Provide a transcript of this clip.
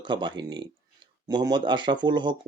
বাহিনী। মোহাম্মদ আশরাফুল হক।